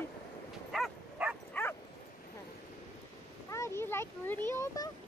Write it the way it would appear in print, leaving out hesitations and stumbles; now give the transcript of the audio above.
Oh, do you like Rudy, Olga?